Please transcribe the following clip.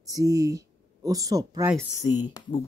Tí ó surprise gbogbo.